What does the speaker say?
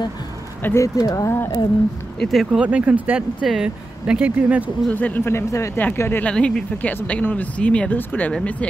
Og det var, det går rundt med en konstant, man kan ikke blive ved med at tro på sig selv, en fornemmelse af, at jeg har gjort et eller andet helt vildt forkert, som der ikke er nogen, der vil sige, men jeg ved sgu da, hvad med til.